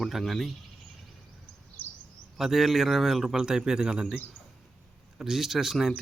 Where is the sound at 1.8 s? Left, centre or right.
Left.